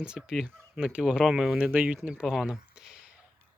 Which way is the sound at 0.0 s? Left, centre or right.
Centre.